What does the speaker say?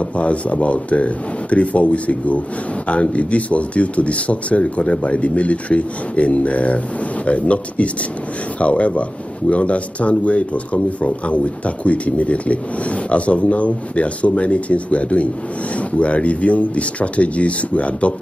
About 3-4 weeks ago, and this was due to the success recorded by the military in Northeast. However, we understand where it was coming from and we tackle it immediately. As of now, there are so many things we are doing. We are reviewing the strategies we adopted.